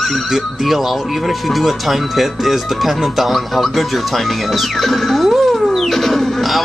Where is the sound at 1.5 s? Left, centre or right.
Centre.